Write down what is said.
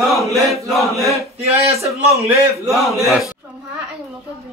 Long live, long live. TISF long live. Long live. Khulumha, aini mung khe.